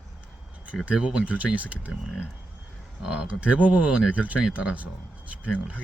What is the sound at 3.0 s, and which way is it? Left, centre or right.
Speech, centre.